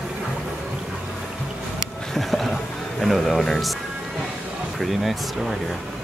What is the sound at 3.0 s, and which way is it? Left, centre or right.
Speech, centre.